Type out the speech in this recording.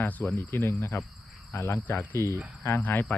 สวนอีกที่หนึ่งนะครับหลังจากที่ห่างหายไป